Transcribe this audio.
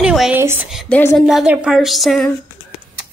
Anyways, there's another person.